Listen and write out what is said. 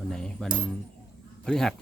วันไหนวัน พฤหัส